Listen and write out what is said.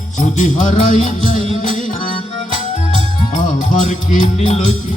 যদি হারাই যাই রে, আবার কি নিল।